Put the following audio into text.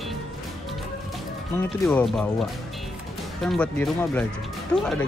Emang itu dibawa-bawa? Kan buat di rumah belajar. Tuh ada.